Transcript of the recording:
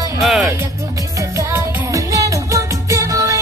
はい。